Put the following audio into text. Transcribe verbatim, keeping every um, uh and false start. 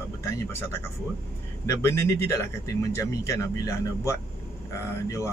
Bertanya pasal takaful. Dan benda ni tidaklah kata menjaminkan bila anda buat, uh, dia orang.